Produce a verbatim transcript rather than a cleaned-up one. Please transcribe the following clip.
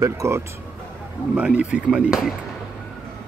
Belle côte, magnifique, magnifique.